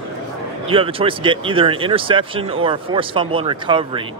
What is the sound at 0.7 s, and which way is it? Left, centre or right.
Speech, centre.